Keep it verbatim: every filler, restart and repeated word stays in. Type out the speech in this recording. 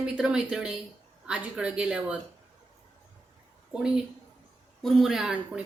मित्रमैत्रिणी आजीकडे गेल्यावर कोणी मुरमुरे आण, कोणी.